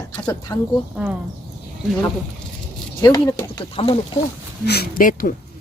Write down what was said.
가서 담고 어. 재욱이네 거부터 담아놓고 네 통.